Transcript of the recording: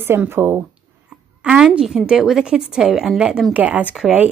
Simple. And you can do it with the kids too and let them get as creative.